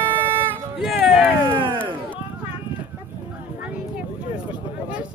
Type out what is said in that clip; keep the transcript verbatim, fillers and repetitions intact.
Yeah!